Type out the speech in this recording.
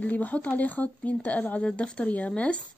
اللي بحط عليه خط بينتقل على الدفتر يا مس.